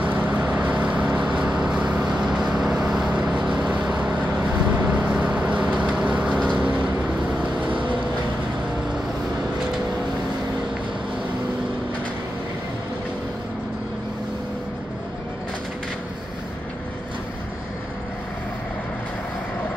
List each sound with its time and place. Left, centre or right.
0.0 s vehicle: centre